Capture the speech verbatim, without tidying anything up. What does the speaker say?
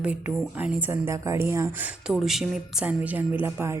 भेटू आणि संध्याकाळी थोडीशी मी सानवी जान्हवीला पार्टी.